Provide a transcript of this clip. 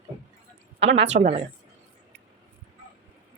আমার মাছ সবই ভালো লাগে।